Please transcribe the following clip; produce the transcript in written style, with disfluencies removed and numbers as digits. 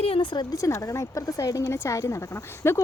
ഒന്ന് ശ്രദ്ധിച്ച് നടക്കണം, ഇപ്പുറത്തെ സൈഡ് ഇങ്ങനെ ചാരി നടക്കണം. ഇത്.